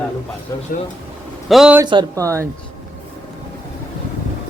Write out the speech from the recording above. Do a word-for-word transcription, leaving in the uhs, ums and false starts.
ઓય સરપંચ.